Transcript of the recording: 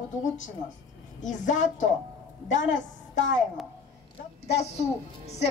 Budućnost. I zato danas stajemo da su se.